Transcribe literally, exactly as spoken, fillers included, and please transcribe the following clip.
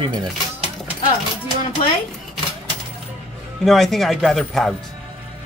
Three minutes. Oh, do you want to play? You know, I think I'd rather pout.